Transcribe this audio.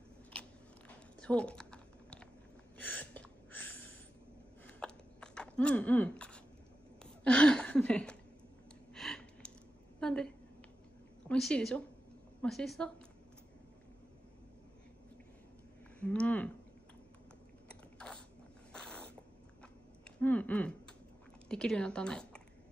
そう。うんうん。ね。なんで美味しいでしょ？マシさ。うん。うんうん。できるようになったね。